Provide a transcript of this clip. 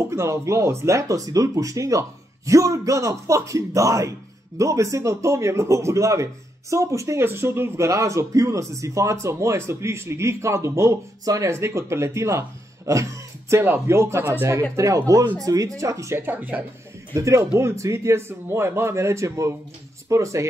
Poknila v glavo, zletel si dol po štengo, you're gonna fucking die! Dobesedno to mi je bilo v glavi. Samo po štengo sem šel dol v garažo, pivno sem si faco, moje so prišli glih ka domov, Sanja je z nekod preletela, cela objokana, da je treba v bolnico iti, čakaj še, čakaj še. Da je treba v bolnico iti, jaz moje mame rečem, sprvo se je.